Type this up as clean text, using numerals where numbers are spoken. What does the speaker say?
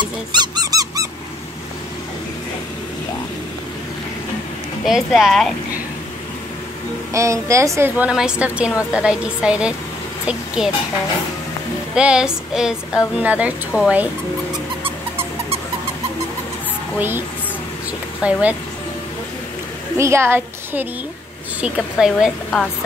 Yeah. There's that. And this is one of my stuffed animals that I decided to give her. This is another toy. Squeaks she could play with. We got a kitty she could play with also.